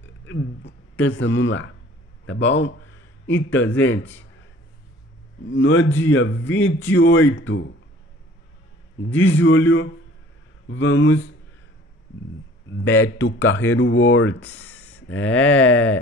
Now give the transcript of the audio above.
Dançando lá, tá bom? Então, gente, no dia 28 de julho, vamos Beto Carrero World. É.